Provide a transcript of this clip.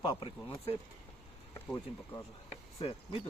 Паприку на це потім покажу. Все, ми.